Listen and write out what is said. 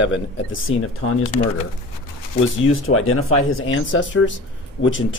At the scene of Taunja's murder was used to identify his ancestors, which in